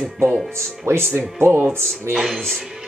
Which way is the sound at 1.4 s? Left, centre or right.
Right.